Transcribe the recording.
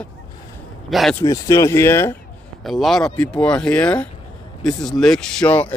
Guys, we're still here. A lot of people are here. This is Lakeshore.